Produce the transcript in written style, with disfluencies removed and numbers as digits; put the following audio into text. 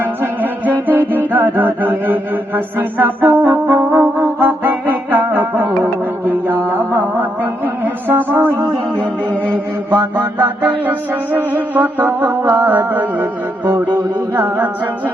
জেদের কারণে হাসিনা বুবু হবে কাবু কিয়ামতের সময় এলে। বাংলাদেশে কত আলে পড়ে আছে।